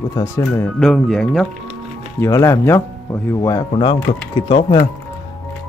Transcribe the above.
Có thể xem này đơn giản nhất, dễ làm nhất và hiệu quả của nó cũng cực kỳ tốt nha.